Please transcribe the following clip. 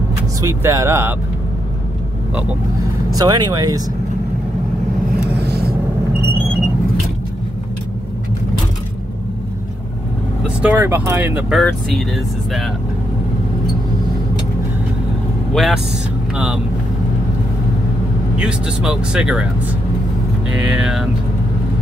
Sweep that up. So anyways, the story behind the birdseed is that Wes used to smoke cigarettes, and